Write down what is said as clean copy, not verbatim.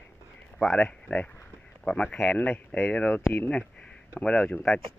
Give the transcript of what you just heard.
Quả đây, đây, quả mắc khén đây, đấy nó chín này. Bắt đầu chúng ta.